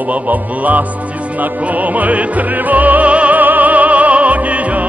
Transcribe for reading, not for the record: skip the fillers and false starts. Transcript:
Во власти знакомой тревоги я.